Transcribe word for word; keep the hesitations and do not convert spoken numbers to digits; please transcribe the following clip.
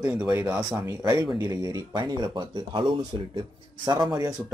ஐந்து வயது ஆசாமி ரயில் வண்டியில ஏறி பயணிகளை பார்த்து ஹலோன்னு சொல்லிட்டு சரமாரியா சுட்ட.